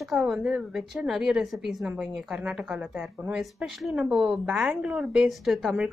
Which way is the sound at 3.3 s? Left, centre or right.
Centre.